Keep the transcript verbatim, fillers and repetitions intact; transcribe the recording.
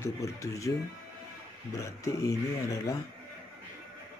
per tujuh, berarti ini adalah.